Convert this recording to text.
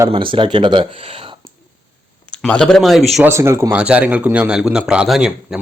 മനസ്സിലാക്കേണ്ടത്? മതപരമായ വിശ്വാസങ്ങൾക്കും ആചാരങ്ങൾക്കും ഞാൻ നൽകുന്ന പ്രാധാന്യം.